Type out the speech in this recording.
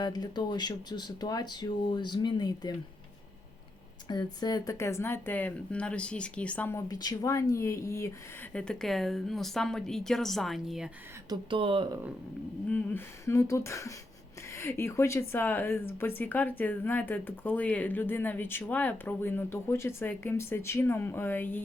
Для того, щоб цю ситуацію змінити. Це таке, знаєте, на російській самобичевание і таке, ну, і терзання. Тобто, ну, тут і хочеться по цій карті, знаєте, коли людина відчуває провину, то хочеться якимось чином її.